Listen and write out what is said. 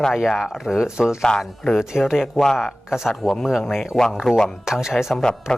รายาหรือสุลต่าน หรือที่เรียกว่ากษัตริย์หัวเมืองในวังรวม ทั้งใช้สำหรับประ